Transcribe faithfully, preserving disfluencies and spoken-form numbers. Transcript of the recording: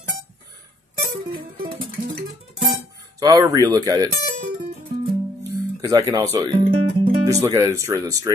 So however you look at it, because I can also just look at it as a straight.